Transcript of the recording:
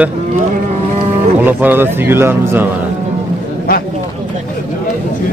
Olaparada sigirlarimiz ham mana.